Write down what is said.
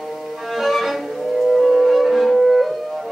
(no speech)